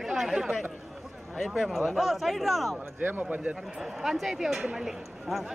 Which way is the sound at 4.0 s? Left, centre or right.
Centre.